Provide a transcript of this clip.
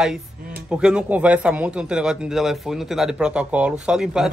Porque não conversa muito, não tem negócio de telefone, não tem nada de protocolo, só limpar.